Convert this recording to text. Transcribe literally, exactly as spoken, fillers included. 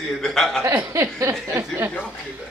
New York.